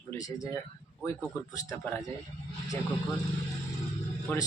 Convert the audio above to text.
বলেছে যে ওই কুকুর পুষতে পারা যায় যে কুকুর।